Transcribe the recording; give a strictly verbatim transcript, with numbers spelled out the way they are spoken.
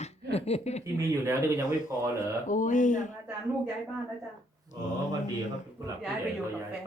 ที่มีอยู่แล้วนี่ก็ยังไม่พอเหรอ โอ้ย อาจารย์ลูกย้ายบ้านแล้วจ้ะ อ๋อก็ดีครับเป็นผู้หลักผู้ใหญ่ก็ย้าย